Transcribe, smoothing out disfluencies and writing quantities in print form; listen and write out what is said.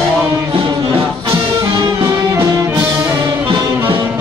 Abre seus braços.